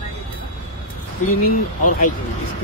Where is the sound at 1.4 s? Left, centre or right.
Left.